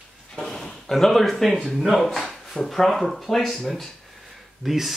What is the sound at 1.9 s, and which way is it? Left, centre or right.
Speech, centre.